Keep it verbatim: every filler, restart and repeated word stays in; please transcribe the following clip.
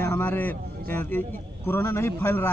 हमारे कोरोना नहीं फैल रहा।